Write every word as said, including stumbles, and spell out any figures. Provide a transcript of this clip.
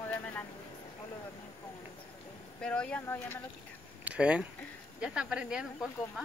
Duerme la niña, solo dormir con el sostén. Pero ella no, ya me lo quita. Sí. Ya está aprendiendo un poco más.